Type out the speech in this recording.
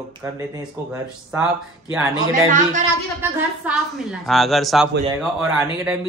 कर लेते हैं इसको घर साफ कि आने के टाइम भी अपना घर साफ मिलना चाहिए। हाँ घर साफ हो जाएगा और आने के टाइम भी।